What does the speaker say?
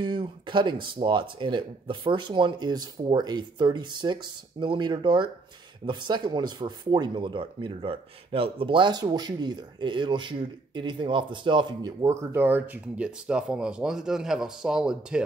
Two cutting slots in it. The first one is for a 36 millimeter dart, and the second one is for a 40 millimeter dart. Now, the blaster will shoot either. It'll shoot anything off the shelf. You can get worker darts, you can get stuff on those. As long as it doesn't have a solid tip.